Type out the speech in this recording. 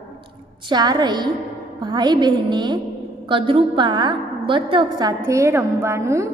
ચારેય ભાઈ બહેને કદરૂપા બતક સાથે રમવાનું.